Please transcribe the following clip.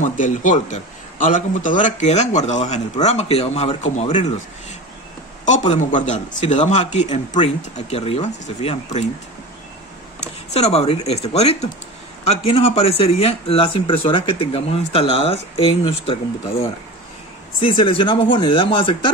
Del Holter a la computadora quedan guardados en el programa, que ya vamos a ver cómo abrirlos. O podemos guardarlos. Si le damos aquí en Print, aquí arriba, si se fijan, Print, se nos va a abrir este cuadrito. Aquí nos aparecerían las impresoras que tengamos instaladas en nuestra computadora. Si seleccionamos una y le damos a aceptar,